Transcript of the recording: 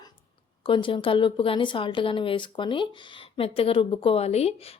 కొంచెం కల్లుప్పు కానీ సాల్ట్ కానీ వేసుకొని మెత్తగా రుబ్బుకోవాలి.